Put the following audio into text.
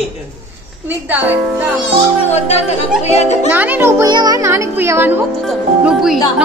నాని నువ్వు పోయావా? నానికి పోయావా? నువ్వు పోయి.